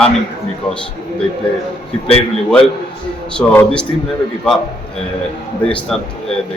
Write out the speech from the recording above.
Coming because he played really well. So this team never give up. They start the